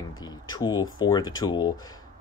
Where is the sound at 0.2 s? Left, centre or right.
Centre.